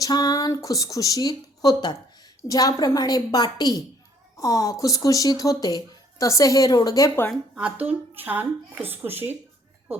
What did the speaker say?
छान खुसखुशीत होतात. ज्याप्रमाणे बाटी खुसखुशीत होते तसे हे रोडगे पण आतून छान खुसखुशीत होतात.